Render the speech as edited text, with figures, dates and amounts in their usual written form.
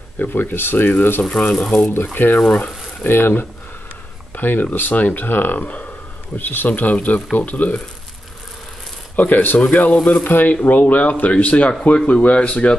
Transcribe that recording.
If we can see this, I'm trying to hold the camera and paint at the same time, which is sometimes difficult to do. Okay, so we've got a little bit of paint rolled out there. You see how quickly we actually got